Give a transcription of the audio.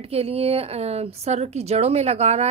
के लिए सर की जड़ों में लगा रहा है।